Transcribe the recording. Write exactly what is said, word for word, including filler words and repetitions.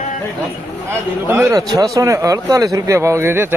તો મિત્રો, છસો ને અડતાલીસ રૂપિયા ભાવ થયો છે.